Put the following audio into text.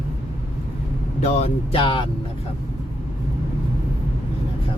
ดอนจานนะครับ นี่นะครับ